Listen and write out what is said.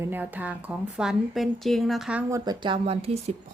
แนวทางของฝันเป็นจริงนะคะ งวดประจำวันที่